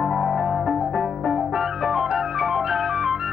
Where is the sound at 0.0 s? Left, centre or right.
Centre.